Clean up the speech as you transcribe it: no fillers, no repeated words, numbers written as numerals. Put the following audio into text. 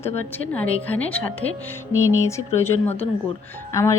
পারছেন। আর এখানে সাথে নিয়ে নিয়েছি প্রয়োজন মতন গুড়। আমার।